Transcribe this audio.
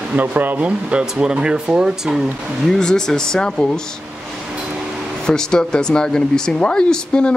No problem. That's what I'm here for, to use this as samples for stuff that's not going to be seen. Why are you spinning